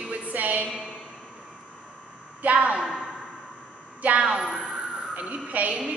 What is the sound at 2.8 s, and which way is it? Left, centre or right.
Speech, centre.